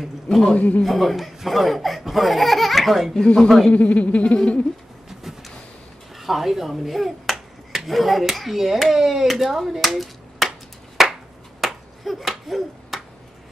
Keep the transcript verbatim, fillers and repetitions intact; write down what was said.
Boing, boing, boing, boing, boing, boing. Hi, Dominic. Dominic. Yay, Dominic.